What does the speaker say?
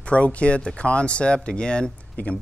Pro Kit, the concept, again, you can